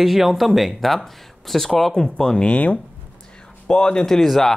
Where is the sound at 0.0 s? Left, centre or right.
Centre.